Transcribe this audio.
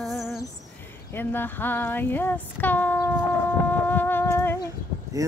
In the highest sky.